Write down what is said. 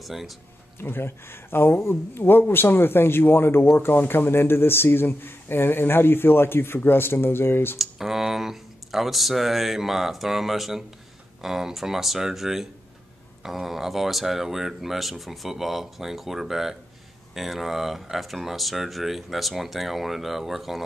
Things. Okay. What were some of the things you wanted to work on coming into this season, and how do you feel like you've progressed in those areas? I would say my throwing motion from my surgery. I've always had a weird motion from football, playing quarterback, and after my surgery, that's one thing I wanted to work on.